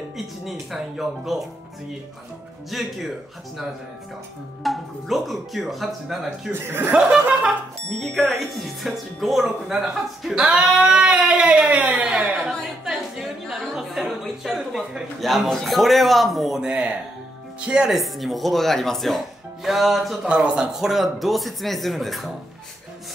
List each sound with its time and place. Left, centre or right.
0.5 s speech: centre
2.7 s speech: centre
4.6 s speech: centre
6.5 s speech: right
7.0 s speech: centre
8.0 s speech: centre
20.2 s speech: centre